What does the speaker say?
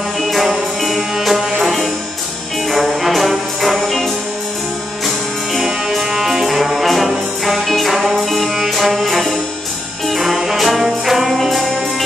(no speech)